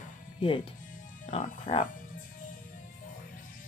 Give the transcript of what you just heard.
Hit. Oh, crap.